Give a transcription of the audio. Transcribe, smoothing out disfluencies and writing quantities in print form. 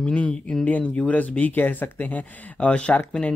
Mini Indian euros भी कह सकते हैं। Shark fin.